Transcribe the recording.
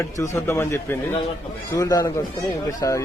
చూసొద్దామని చెప్పింది. చూడడానికి వస్తేనే ఇంకా.